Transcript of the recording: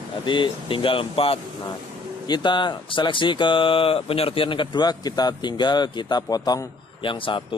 Berarti tinggal 4. Nah, kita seleksi ke penyortiran kedua, kita potong yang satu.